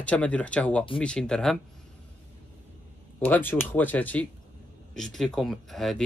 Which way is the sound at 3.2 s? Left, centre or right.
Centre.